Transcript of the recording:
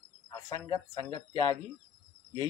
అసంగత్ సంగత్యాగి.